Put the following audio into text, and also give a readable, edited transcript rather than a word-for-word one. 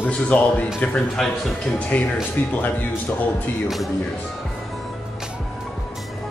This is all the different types of containers people have used to hold tea over the years.